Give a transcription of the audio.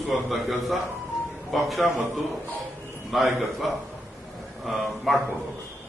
ಅಂತ ಕೆಲಸ ಪಕ್ಷ ಮತ್ತು ನಾಯಕತ್ವ ಮಾಡ್ಕೊಂಡು ಹೋಗ್ಬೇಕು.